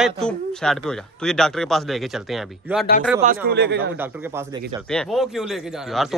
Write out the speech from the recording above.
तू साइड पे हो जा, तुझे डॉक्टर के पास लेके चलते हैं अभी। यार डॉक्टर के पास क्यों लेके जाना? डॉक्टर के पास लेके चलते हैं। वो क्यों लेके जाना? यार?